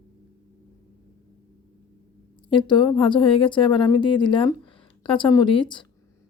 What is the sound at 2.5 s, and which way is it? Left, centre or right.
A woman's voice, centre.